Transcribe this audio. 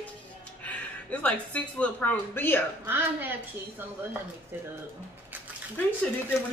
It's like 6 little prongs, but yeah. Mine have cheese, so I'm gonna go ahead and mix it up. Girl, you should did that when.